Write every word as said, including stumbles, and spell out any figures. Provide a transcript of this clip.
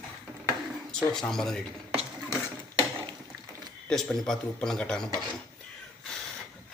So சாம்பாரும் ready. Taste பண்ணி பார்த்து உப்பெல்லாம் கரெக்டானு பார்த்துக்கணும்.